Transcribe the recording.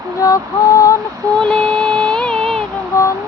যখন ফুলের গন্ধ।